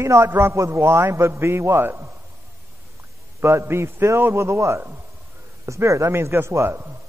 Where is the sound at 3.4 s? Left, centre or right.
Right.